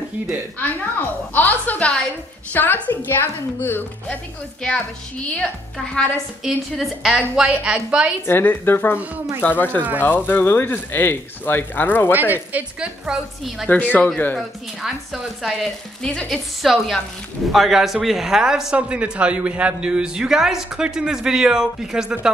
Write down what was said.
He did. I know. Also, guys, shout out to Gab and Luke. I think it was Gab, but she had us into this egg white egg bites. And they're from Starbucks as well. They're literally just eggs. Like, I don't know what they... It's good protein. Like, very good protein. They're so good. I'm so excited. It's so yummy. All right, guys, so we have something to tell you. We have news. You guys clicked in this video because the